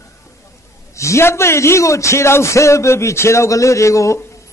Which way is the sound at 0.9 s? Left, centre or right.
Left.